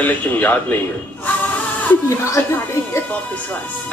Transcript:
लेकिन याद नहीं है। याद नहीं है। बॉब विश्वास।